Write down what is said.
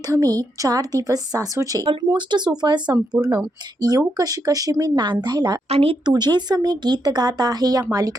इथं मी 4 दिवस सासूचे, almost sofa संपूर्ण, येऊ कशी कशी मी नांदायला आणि तुझेच मी गीत गात आहे या मालिका.